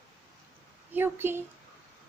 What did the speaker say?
Yuki.